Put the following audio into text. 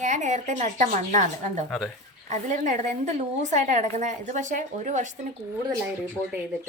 ഞാൻ നേരത്തെ നട്ട മണ്ണാണ് കണ്ടോ? അതെ. അതിലിരുന്ന് എടുത്ത് എന്ത് ലൂസായിട്ടാണ് കിടക്കുന്നത് ഇത്. പക്ഷേ ഒരു വർഷത്തിന് കൂടുതലായി റിപ്പോർട്ട് ചെയ്തിട്ട്.